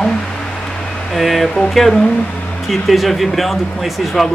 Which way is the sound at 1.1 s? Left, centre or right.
Centre.